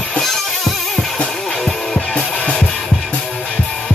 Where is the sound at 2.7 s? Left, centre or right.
Left.